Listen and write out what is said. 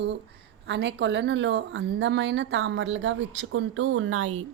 అనే కొలనులో అందమైన తామరలుగా విచ్చుకుంటూ ఉన్నాయి.